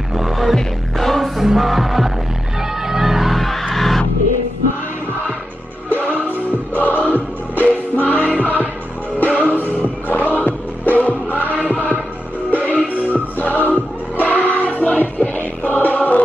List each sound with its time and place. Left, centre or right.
0.2 s music: centre
5.9 s music: left